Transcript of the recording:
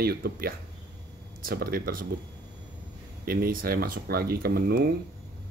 YouTube ya, seperti tersebut. Ini saya masuk lagi ke menu.